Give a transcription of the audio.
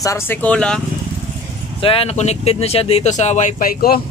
Sarsicola. So ayan, connected na siya dito sa wifi ko.